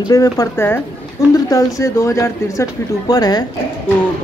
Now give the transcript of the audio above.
मलबे में पड़ता है। समुद्र तल से 2063 फीट ऊपर है। तो।